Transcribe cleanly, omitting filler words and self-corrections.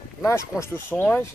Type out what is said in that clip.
Nas construções.